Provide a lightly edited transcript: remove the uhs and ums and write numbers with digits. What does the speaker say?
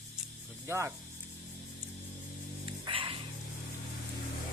สุดยอด